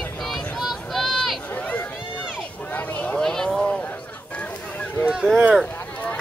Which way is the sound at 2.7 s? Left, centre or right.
Left.